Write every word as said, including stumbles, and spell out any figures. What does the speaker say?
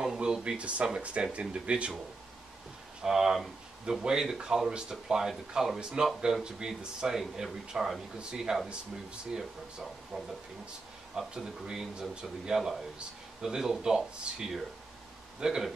Will be to some extent individual. Um, the way the colorist applied the color is not going to be the same every time. You can see how this moves here, for example, from the pinks up to the greens and to the yellows. The little dots here, they're going to be